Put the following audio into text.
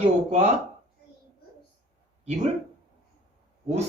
옷과 이불? 옷.